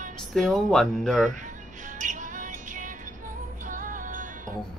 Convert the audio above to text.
Still Wonder. Oh.